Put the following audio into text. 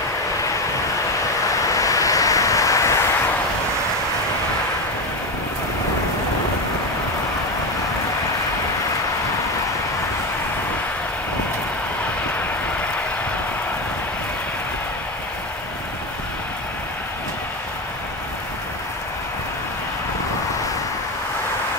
(no speech)